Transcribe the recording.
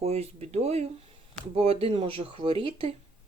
Якоюсь бідою, бо один може хворіти.